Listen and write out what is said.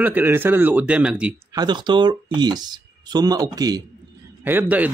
لك الرسالة اللي قدامك دي، هتختار yes ثم OK. هيبدأ.